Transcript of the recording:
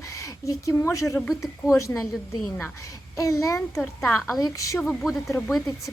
які може робити кожна людина. Елен торта, але якщо ви будете робити ці